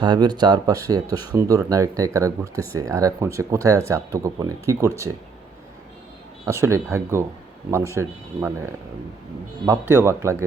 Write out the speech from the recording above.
সাহেবের চারপাশে এত সুন্দর নায়ক নায়িকারা ঘুরতেছে, আর এখন সে কোথায় আছে আত্মগোপনে, কি করছে? আসলে ভাগ্য মানুষের, মানে ভাবতে অবাক লাগে।